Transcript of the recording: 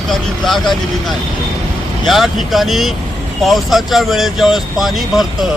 ठिकाणी जाग आलेली नाही. या ठिकाणी पावसाच्या वेळेस ज्यावेळेस पाणी भरतं.